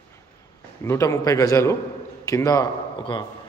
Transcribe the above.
130 గజాలు. కింద ఒక